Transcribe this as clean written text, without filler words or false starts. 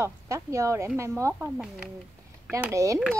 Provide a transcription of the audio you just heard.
Cất vô để mai mốt mình trang điểm nha.